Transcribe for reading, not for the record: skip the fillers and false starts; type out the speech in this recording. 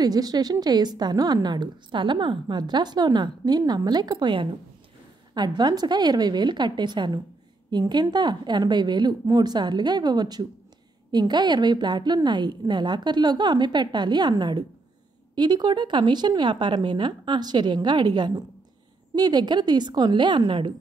Registration చేయిస్తాను అన్నాడు. స్థలమా? మద్రాసులోనా? నేను నమ్మలేకపోయాను. అడ్వాన్స్గా 20,000 కట్టేశాను. ఇంకెంత? 80,000 3 సార్లుగా ఇవ్వవచ్చు. ఇంకా 20 ప్లాట్లున్నాయి, నెలాఖరులోగా అమ్మి పెట్టాలి అన్నాడు. ఇది కూడా కమిషన్ వ్యాపారమేనా? ఆశ్చర్యంగా అడిగాను. నీ దగ్గర తీసుకోన్లే అన్నాడు.